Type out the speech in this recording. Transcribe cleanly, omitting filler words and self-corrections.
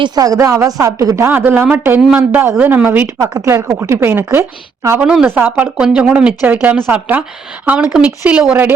வயசு ஆகுது, அவள் சாப்பிட்டுக்கிட்டான். அதுவும் இல்லாமல் 10 மந்த் தான் ஆகுது நம்ம வீட்டு பக்கத்தில் இருக்க குட்டி பையனுக்கு. அவனும் இந்த சாப்பாடு கொஞ்சம் கூட மிச்சம் வைக்காமல் சாப்பிட்டான். அவனுக்கு மிக்சியில் ஒரு அடி.